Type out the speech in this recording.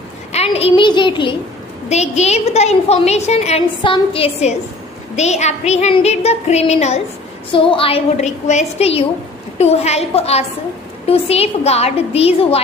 And immediately they gave the information and some cases they apprehended the criminals. So I would request you to help us to safeguard these.